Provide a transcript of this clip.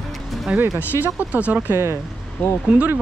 아니 그러니까 시작부터 저렇게 뭐 곰돌이.